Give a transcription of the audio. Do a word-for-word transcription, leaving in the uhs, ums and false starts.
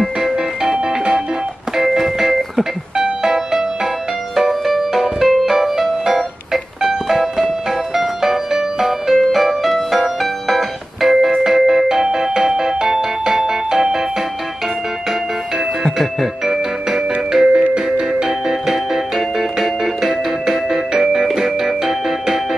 (no speech)